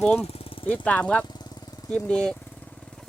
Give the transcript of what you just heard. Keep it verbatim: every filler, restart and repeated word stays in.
ผมติดตามครับ คลิปนี้